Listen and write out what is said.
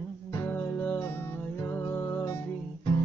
ගලා යාවි.